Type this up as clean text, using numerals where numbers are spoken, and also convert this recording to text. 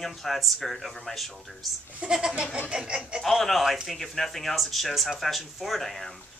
Plaid skirt over my shoulders. All in all, I think if nothing else, it shows how fashion forward I am.